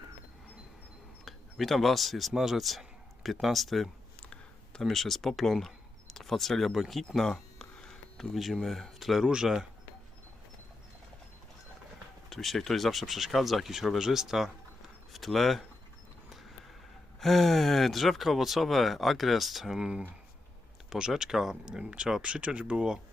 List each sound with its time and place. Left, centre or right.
1.2 s speech: centre
4.2 s a sound: left
4.8 s speech: centre
8.6 s speech: centre
9.2 s speech: centre
12.3 s speech: centre
17.2 s speech: centre
20.9 s speech: centre
21.7 s speech: centre